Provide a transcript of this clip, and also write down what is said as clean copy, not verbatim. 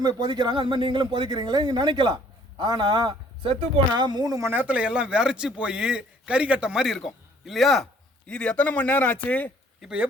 போய் புதைக்கிறாங்க, அது மாதிரி நீங்களும் புதைக்கிறீங்களே நீங்கள் நினைக்கலாம். ஆனால் செத்து போனால் 3 மணி நேரத்தில் எல்லாம் விரைச்சி போய் கறி கட்ட மாதிரி இருக்கும் இல்லையா? இது எத்தனை மணி நேரம் ஆச்சு? இப்போ?